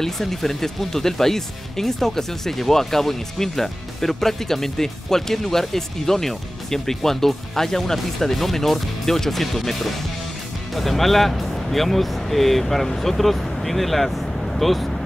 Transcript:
Realiza en diferentes puntos del país. En esta ocasión se llevó a cabo en Escuintla, pero prácticamente cualquier lugar es idóneo, siempre y cuando haya una pista de no menor de 800 metros. Guatemala, digamos, para nosotros tiene las dos